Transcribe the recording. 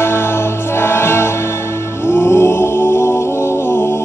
Downtown. Ooh.